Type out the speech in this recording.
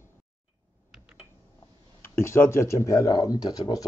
İqtisadi cəhətdən fəal əhalinin təsərrüfat.